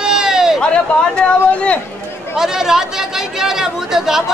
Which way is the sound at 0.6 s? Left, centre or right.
Centre.